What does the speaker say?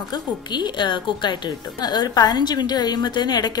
നമുക്ക് കുക്കായിട്ട് കിട്ടും. ഒരു 15 മിനിറ്റ് കഴിയുമ്പോഴത്തേന് ഇടയ്ക്ക്.